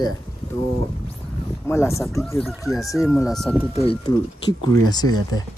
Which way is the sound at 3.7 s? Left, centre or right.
Centre.